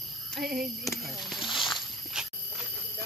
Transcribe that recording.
Ay, hindi.